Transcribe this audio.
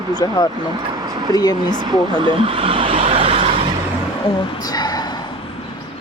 Дуже гарно, приємні спогади. От.